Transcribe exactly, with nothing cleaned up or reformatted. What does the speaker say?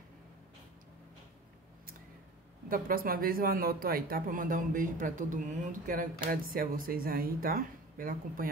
Da próxima vez eu anoto aí, tá? Pra mandar um beijo pra todo mundo. Quero agradecer a vocês aí, tá? Pela acompanhamento.